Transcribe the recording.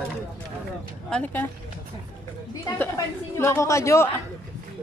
Halika. Hindi namin napansin yung Loko ka, Jo.